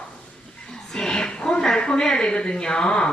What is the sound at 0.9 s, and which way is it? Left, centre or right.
Speech, centre.